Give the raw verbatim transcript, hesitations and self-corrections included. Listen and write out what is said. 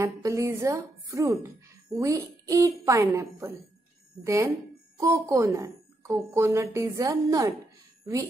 Apple is a fruit. We eat pineapple. Then coconut. Coconut is a nut. We